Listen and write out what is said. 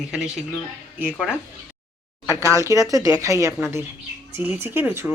এখানে সেগুলো ইয়ে করা। আর কালকে রাত্রে দেখাই আপনাদের চিলি চিকেন, ওই ছোটো।